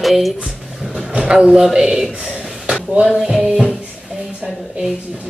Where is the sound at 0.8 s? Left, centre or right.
Centre.